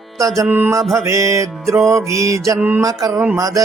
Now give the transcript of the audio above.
జన్మ భవేద్రోగీ జన్మ కర్మ.